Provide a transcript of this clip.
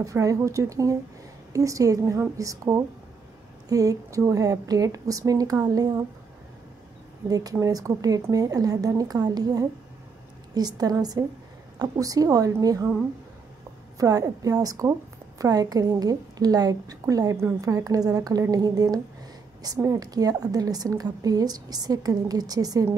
Fry हो चुकी हैं। इस स्टेज में हम इसको एक जो है प्लेट उसमें निकाल लें। आप देखिए मैंने इसको प्लेट में अलहदा निकाल लिया है इस तरह से। अब उसी ऑयल में हम फ्राई प्याज को फ्राई करेंगे। लाइट, बिल्कुल light brown fry करना, ज़्यादा कलर नहीं देना। इसमें ऐड किया अदरक लहसुन का पेस्ट, इससे करेंगे अच्छे से।